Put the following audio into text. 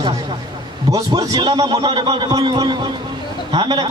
भोजपुर जिल्लामा मोटरेबल पुल हामीलाई।